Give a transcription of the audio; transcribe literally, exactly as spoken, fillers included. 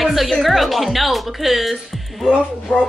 So your girl can know because rough, broke.